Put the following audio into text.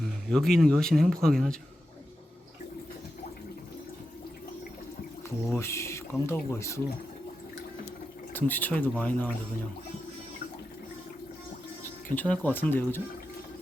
여기 있는 게 훨씬 행복하긴 하죠. 오씨, 깡다구가 있어. 등치 차이도 많이 나는데 그냥 괜찮을 것 같은데요, 그죠?